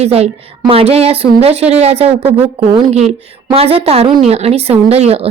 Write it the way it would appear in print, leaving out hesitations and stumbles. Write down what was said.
जाईल? माझ्या या सुंदर शरीराचा उपभोग कोण घेईल? माझं तारुण्य आणि सौंदर्य.